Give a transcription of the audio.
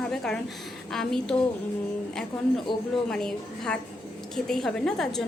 হবে, কারণ আমি তো এখন ওগুলো মানে ভাত খেতেই হবে না, তার জন্য।